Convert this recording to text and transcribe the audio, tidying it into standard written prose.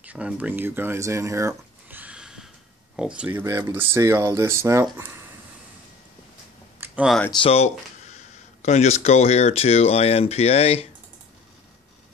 Try and bring you guys in here. Hopefully you'll be able to see all this now. Alright, so I'm going to just go here to INPA.